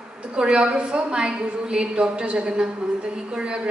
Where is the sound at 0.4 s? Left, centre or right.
Centre.